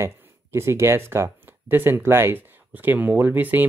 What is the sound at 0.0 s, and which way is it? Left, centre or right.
Speech, right.